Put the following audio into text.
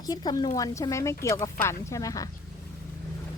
คิดคำนวณใช่ไหมไม่เกี่ยวกับฝันใช่ไหมคะ?